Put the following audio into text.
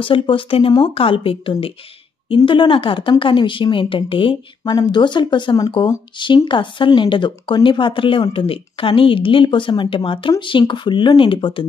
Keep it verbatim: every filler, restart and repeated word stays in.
దోశలు పోస్తేనేమో కాలు పీకుతుంది. ఇందులో నాకు అర్థం కాని విషయం ఏంటంటే, మనం దోశలు పోసామనుకో షింక్ అస్సలు నిండదు, కొన్ని పాత్రలే ఉంటుంది. కానీ ఇడ్లీలు పోసామంటే మాత్రం షింక్ ఫుల్ నిండిపోతుంది.